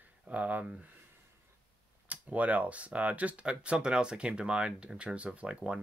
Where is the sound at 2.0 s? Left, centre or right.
Right.